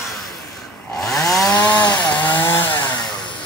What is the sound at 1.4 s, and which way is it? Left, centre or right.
Chainsaw, left.